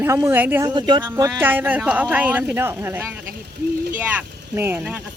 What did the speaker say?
เฮาเมื่อยเดี๋ยวเฮาก็จดกดใจไว้ขออภัยนำพี่น้องหั่นแหละ นั่นก็เฮ็ดเวียก แม่น นั่นก็